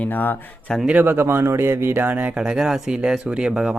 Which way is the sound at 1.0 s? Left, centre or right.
Right.